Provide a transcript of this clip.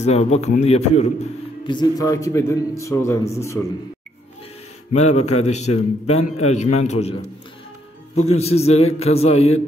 Bakımını yapıyorum. Bizi takip edin, sorularınızı sorun. Merhaba kardeşlerim, ben Ercüment Hoca. Bugün sizlere kazayı